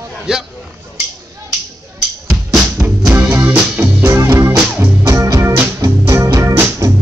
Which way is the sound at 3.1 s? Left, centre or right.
Right.